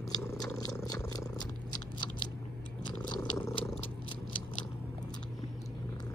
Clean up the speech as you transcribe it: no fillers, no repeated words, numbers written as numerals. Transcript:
(no speech)